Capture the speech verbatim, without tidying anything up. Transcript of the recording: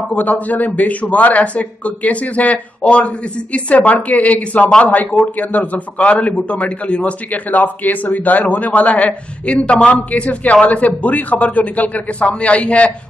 आपको बताते चलें, बेशुमार ऐसे केसेस हैं और इससे बढ़ के एक इस्लामाबाद हाई कोर्ट के अंदर ज़ुल्फ़िकार अली भुट्टो मेडिकल यूनिवर्सिटी के खिलाफ केस अभी दायर होने वाला है। इन तमाम केसेस के हवाले से बुरी खबर जो निकल करके सामने आई है।